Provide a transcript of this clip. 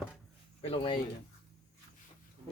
ไปลงใน